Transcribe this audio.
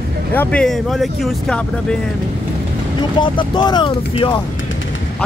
É a BM, olha aqui o escape da BM. E o pau tá torando, fi, ó.